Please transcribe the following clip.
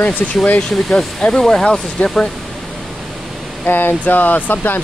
Situation, because every warehouse is different, and sometimes